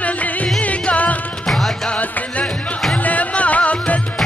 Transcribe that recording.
मिलेगा। आजा सिले सिले।